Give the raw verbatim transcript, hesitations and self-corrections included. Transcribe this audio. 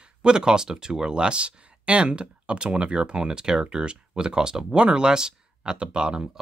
with a cost of two or less, and up to one of your opponent's characters with a cost of one or less at the bottom